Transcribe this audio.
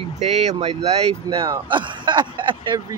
Day of my life now. Every